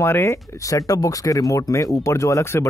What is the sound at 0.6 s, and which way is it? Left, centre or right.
Speech, left.